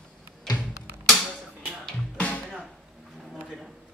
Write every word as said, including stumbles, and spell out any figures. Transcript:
Desafinar. Desafinar. No afinar.